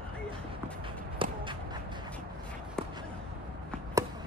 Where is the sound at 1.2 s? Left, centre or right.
Centre.